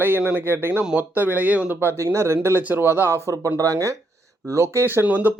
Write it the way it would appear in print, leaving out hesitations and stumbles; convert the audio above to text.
என்னென்னு கேட்டிங்கன்னா மொத்த விலையே வந்து பார்த்தீங்கன்னா 2 லட்ச ரூபா தான் ஆஃபர் பண்ணுறாங்க. லொக்கேஷன் வந்து.